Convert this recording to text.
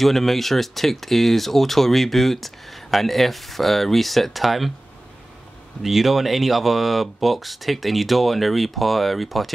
You want to make sure it's ticked is auto reboot and F reset time. You don't want any other box ticked, and you don't want the repartition.